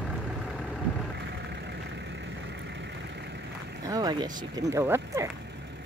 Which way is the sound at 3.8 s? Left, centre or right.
Centre.